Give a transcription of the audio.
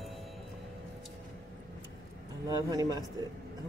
I love honey mustard.